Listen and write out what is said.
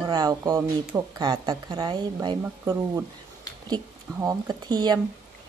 เราก็มีพวกข่าตะไคร้ใบมะกรูดพริกหอมกระเทียม